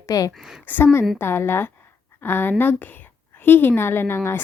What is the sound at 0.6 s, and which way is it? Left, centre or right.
A woman's voice, left.